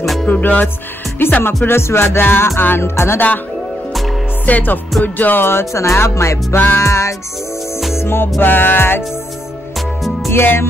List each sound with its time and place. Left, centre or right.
0.0 s music: centre
0.3 s music: left
4.5 s music: left
6.5 s music: left
6.8 s music: left
8.4 s music: left
10.3 s music: left